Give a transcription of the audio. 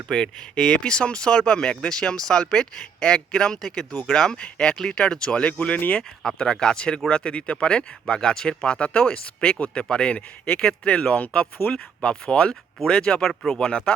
এই এপিসম সল্ট বা magnesium sulphate 1 গ্রাম থেকে 2 গ্রাম 1 লিটার জলে গুলে নিয়ে আপনারা গাছের গোড়াতে দিতে পারেন বা গাছের পাতাতেও স্প্রে করতে পারেন। এক্ষেত্রে লঙ্কা ফুল বা ফল পড়ে যাবার প্রবণতা।